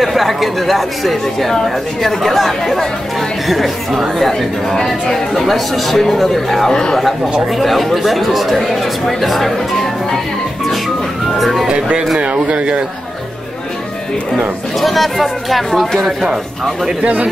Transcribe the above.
Get back into that scene again, man. You gotta get up, get up. Yeah. But let's just shoot another hour. We'll have the whole film. We'll register. Hey, Brittany, are we gonna get it? No. Turn that fucking camera off. We'll get a cab. It doesn't.